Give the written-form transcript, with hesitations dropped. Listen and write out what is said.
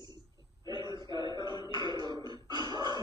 Леночка, это не тебе кофе.